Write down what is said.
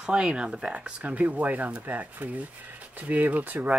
Plain on the back. It's going to be white on the back for you to be able to write.